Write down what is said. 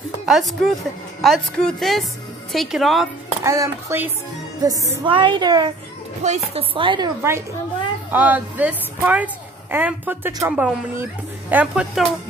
Unscrew this, take it off, and then place the slider right this part, and put the trombone and put the